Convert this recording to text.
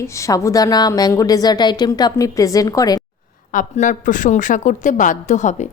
সাবুদানা mango dessert আইটেমটা আপনি present করেন, আপনার প্রশংসা করতে বাধ্য হবে।